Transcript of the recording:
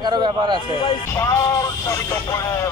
ব্যাপার আছে।